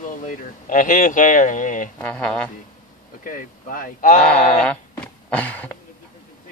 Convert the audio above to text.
A little later. And he's later, yeah. Uh-huh. See. Okay, bye. Bye.